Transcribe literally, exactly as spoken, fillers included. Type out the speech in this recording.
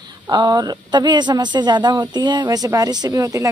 और तभी ये समस्या ज़्यादा होती है। वैसे बारिश से भी होती।